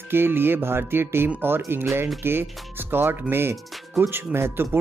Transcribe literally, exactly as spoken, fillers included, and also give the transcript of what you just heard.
के लिए भारतीय टीम और इंग्लैंड के स्क्वाड में कुछ महत्वपूर्ण।